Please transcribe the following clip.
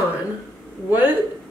What?